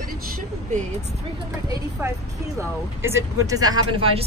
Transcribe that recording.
But it shouldn't be. It's 385 kilo. Is it, what does that happen if I just